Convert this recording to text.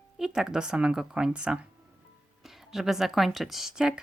I tak do samego końca. Żeby zakończyć ścieg,